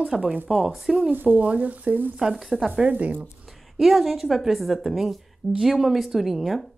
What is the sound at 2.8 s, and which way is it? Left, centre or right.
Speech, right.